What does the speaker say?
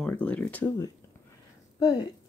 More glitter to it. But